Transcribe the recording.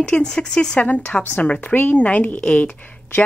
1967 Topps number 398,